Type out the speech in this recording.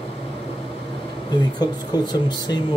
We caught some Seymour.